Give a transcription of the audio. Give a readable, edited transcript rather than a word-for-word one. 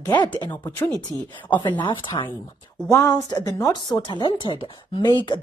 Get an opportunity of a lifetime, whilst the not so talented make.